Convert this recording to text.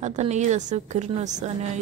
Haddana iyadaa soo karinayso.